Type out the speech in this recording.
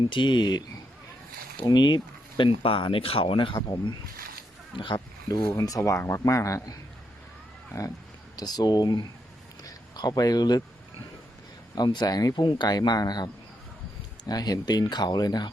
ที่ ตรงนี้เป็นป่าในเขานะครับผม นะครับ ดูมันสว่างมากๆนะ ฮะจะซูม เข้าไปลึก ลำแสงนี่พุ่งไกลมากนะครับ นะเห็นตีนเขาเลยนะครับ